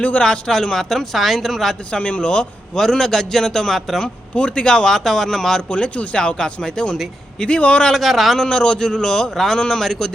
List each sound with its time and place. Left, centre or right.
0.2 s a man's voice: left
0.7 s speech: centre
1.1 s a woman's voice: centre
1.9 s speech: left
3.0 s speech: centre
4.4 s speech: left
4.9 s speech: centre
5.6 s speech: left
6.1 s a man's voice: left
7.3 s speech: left
7.9 s a woman's voice: centre
8.4 s a man's voice: left